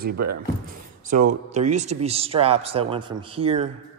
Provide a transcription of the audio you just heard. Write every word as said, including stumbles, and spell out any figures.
Bear. So there used to be straps that went from here.